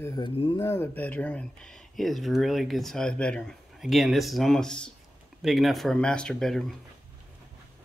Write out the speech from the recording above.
There's another bedroom, and it is a really good sized bedroom. Again, this is almost big enough for a master bedroom.